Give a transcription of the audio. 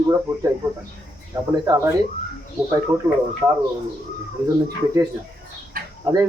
కూడా పూర్తి అయిపోతుంది. డబ్బులు అయితే ఆల్రెడీ 30 కోట్లు సారు నిధుల నుంచి పెట్టేసినారు. అదే.